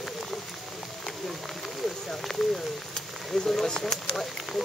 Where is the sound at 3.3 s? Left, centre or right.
Left.